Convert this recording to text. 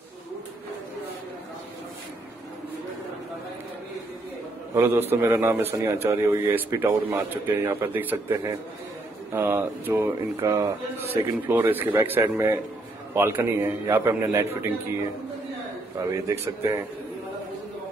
Hello दोस्तों, मेरा नाम है सनी आचार्य और ये SP tower में आ चुके हैं। यहाँ पर देख सकते हैं जो इनका सेकंड फ्लोर है, इसके बैक साइड में बालकनी है। यहाँ पे हमने नेट फिटिंग की है, आप ये देख सकते हैं।